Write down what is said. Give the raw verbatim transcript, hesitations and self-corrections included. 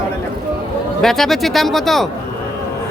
বেচা বেচির দাম কত?